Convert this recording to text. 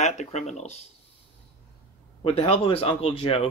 The criminals. With the help of his Uncle Joe,